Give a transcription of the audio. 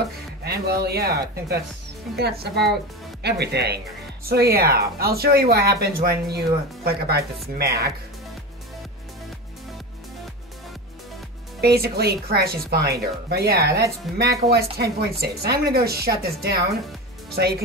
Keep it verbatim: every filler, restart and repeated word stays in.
And well, yeah, I think that's, I think that's about everything. So yeah, I'll show you what happens when you click about this Mac. Basically, it crashes Finder. But yeah, that's Mac O S ten point six. I'm gonna go shut this down so you can